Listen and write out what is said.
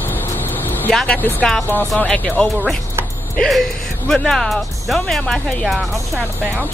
Y'all got this scarf on, so I'm acting over. But no, don't mind my hair, y'all. I'm trying to find.